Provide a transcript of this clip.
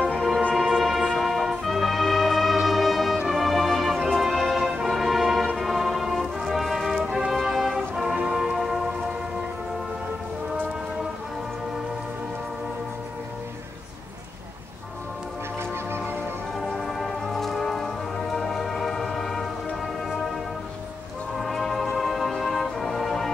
(no speech)